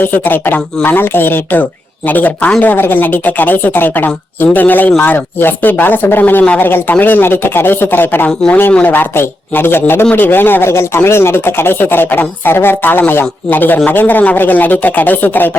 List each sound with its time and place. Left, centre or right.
0.0 s speech: left